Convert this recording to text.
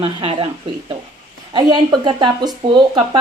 Maharang po ito. Ayan, pagkatapos po, kapag